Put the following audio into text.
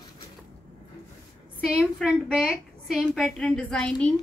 Same front back, same pattern designing.